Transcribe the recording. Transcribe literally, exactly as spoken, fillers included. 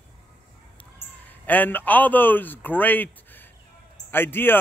And all those great ideas.